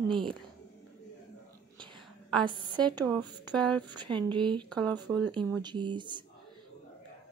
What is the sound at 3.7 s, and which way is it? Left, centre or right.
Speech, centre.